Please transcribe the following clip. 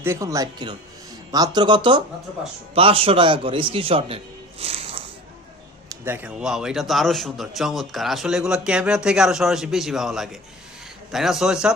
দেখুন, লাইভ কিনুন। মাত্র কত? মাত্র 500। 500 টাকা করে। স্ক্রিনশট নেন। দেখেন, ওয়াও, এটা তো আরো সুন্দর, চমৎকার। আসলে এগুলো ক্যামেরা থেকে আরো সরাসরি বেশি ভালো লাগে, তাই না সোহেল সাহেব?